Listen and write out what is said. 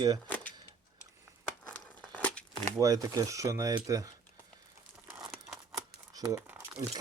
Буває таке, що, знаєте, що.